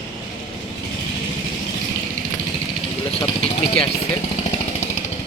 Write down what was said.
এগুলো সব পিকনিকে আসছে।